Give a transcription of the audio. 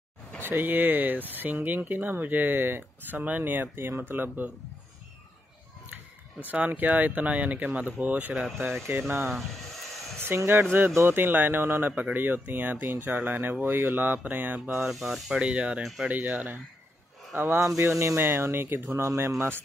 अच्छा, ये सिंगिंग की ना मुझे समझ नहीं आती है, मतलब इंसान क्या इतना यानी कि मदहोश रहता है कि ना सिंगर्स दो तीन लाइनें उन्होंने पकड़ी होती हैं, तीन चार लाइनें, वही उलाप रहे हैं, बार बार पढ़ी जा रहे हैं, पढ़ी जा रहे हैं। आवाम भी उन्हीं में, उन्हीं की धुनों में मस्त।